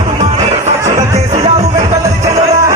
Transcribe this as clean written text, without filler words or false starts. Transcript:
సాక్షిగా కేసీఆర్ వెంట నడిచెనురా.